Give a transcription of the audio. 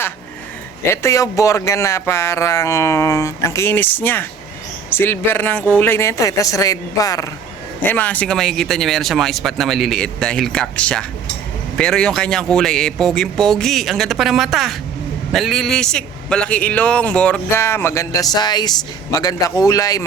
Ito yung Borga na parang ang kinis niya. Silver ng kulay nito eh, tas red bar. Ngayon mga kasingko, makikita niyo meron siya mga spot na maliliit dahil kak siya. Pero yung kanyang kulay eh poging-pogi. Ang ganda pa ng mata. Nanlilisik. Malaki ilong, borga, maganda size, maganda kulay.